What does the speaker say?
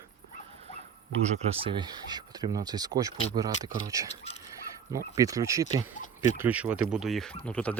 Дуже красивий. Ще потрібно цей скотч поубирати, коротше. Ну, підключити. Підключувати буду їх. Ну, тут.